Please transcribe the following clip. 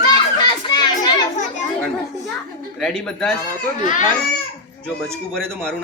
Ready બધા જ? જો બચકું ભરે તો મારું.